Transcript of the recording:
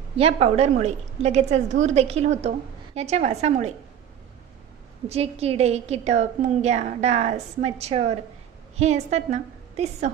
या पावडरमुळे लगेचच धूर देखील होतो. याच्या वासामुळे जे किडे, कीटक, मुंग्या, डास, मच्छर हे असतात ना, ते.